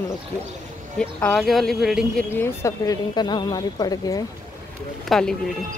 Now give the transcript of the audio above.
लोग की। ये आगे वाली बिल्डिंग के लिए सब बिल्डिंग का नाम हमारी पड़ गया है काली बिल्डिंग।